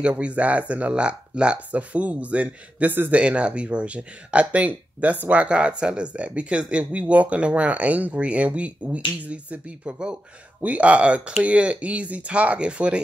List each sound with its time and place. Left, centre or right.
0.2 s speech: right